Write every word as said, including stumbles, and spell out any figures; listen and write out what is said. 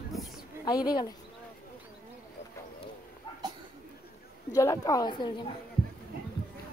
Ahí dígale. Yo la acabo de hacer el llamado.